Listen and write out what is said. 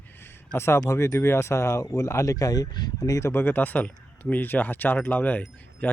असा भव्य दिव्य असा हा आलेख आहे. आणि इथं बघत असाल तुम्ही, जे हा चार्ट लावला आहे या.